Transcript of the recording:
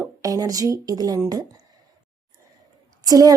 Energy ഇതിലുണ്ട്. ചില.